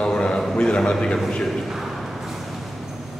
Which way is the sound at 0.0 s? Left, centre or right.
Centre.